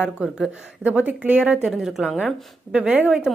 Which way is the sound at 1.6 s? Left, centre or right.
Centre.